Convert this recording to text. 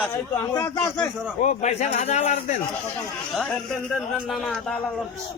ও পয়সা হাজার দেন দেন দেন দেন, না না।